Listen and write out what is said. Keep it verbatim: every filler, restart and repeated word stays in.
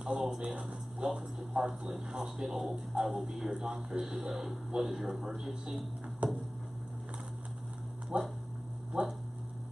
Hello, ma'am. Welcome to Parkland Hospital. I will be your doctor today. What is your emergency? What? What?